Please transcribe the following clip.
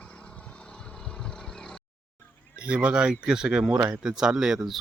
हे बघा, इतके सगळे मोर आहेत, ते चालले आता.